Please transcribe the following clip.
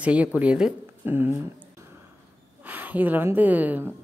செய்யக்கூடியது. இதில் வந்து.